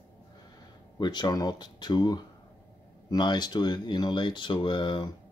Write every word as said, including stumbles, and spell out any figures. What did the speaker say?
which are not too nice to inhalate. So uh,